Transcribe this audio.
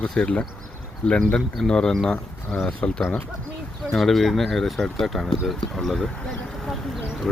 സൈഡിലെ ലണ്ടൻ എന്ന് പറയുന്ന സ്ഥലത്താണ്. ഞങ്ങളുടെ വീടിന് ഏകദേശം അടുത്തായിട്ടാണ് ഇത് ഉള്ളത്.